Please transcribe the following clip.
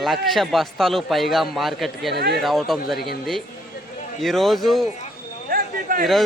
1,00,000 బస్తాలు పైగా మార్కెట్కి అనేది రావటం జరిగింది. ఈరోజు.